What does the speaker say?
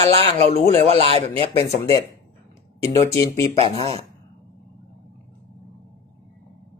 ล่างเรารู้เลยว่าลายแบบนี้เป็นสมเด็จ อินโดจีนปี85